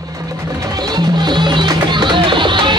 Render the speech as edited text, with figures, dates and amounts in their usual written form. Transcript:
(no speech)